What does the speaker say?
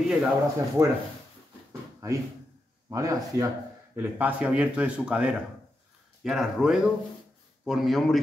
Y la abro hacia afuera. Ahí, ¿vale? Hacia el espacio abierto de su cadera. Y ahora ruedo por mi hombro.